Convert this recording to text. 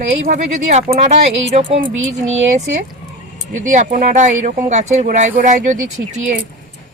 এইভাবে যদি আপনারা এই রকম বীজ নিয়ে এসে যদি আপনারা এইরকম গাছের গোড়ায় গোড়ায় যদি ছিটিয়ে।